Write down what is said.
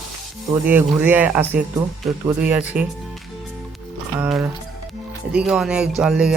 তো ওদিকে ঘুরে আসি একটু, তো একটু ওদিকে আছি। আর এদিকে অনেক জল লেগে।